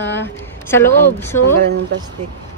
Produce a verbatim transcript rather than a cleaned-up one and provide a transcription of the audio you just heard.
sa loob. So, Tanggalan ng plastic.